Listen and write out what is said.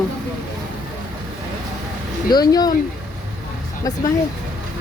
Doon yun. Mas mahal.